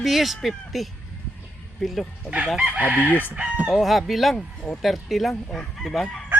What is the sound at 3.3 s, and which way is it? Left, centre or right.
Speech, right.